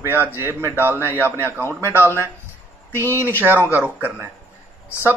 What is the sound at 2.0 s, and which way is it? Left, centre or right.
Speech, left.